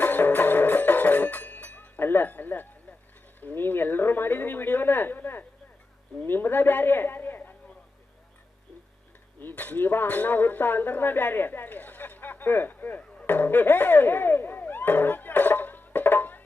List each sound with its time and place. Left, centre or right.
0.0 s music: left
3.4 s speech: left
9.4 s speech: left
13.0 s a sound: centre